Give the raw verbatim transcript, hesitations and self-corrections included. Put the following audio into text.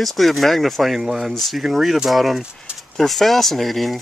Basically a magnifying lens. You can read about them. They're fascinating.